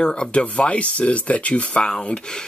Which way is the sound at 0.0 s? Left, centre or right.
Left.